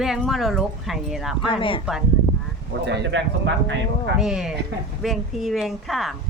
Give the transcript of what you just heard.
บ่งมรดกให้ล่ะ มาในฝันนั่นนะ โอ้ จะแบ่งสมบัติให้บ่ครับ แม่น แบ่งที่แบ่งทาง